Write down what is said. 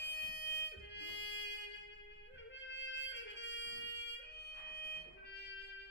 (no speech)